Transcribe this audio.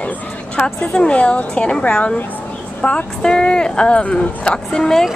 Chops is a male, tan and brown boxer, dachshund mix.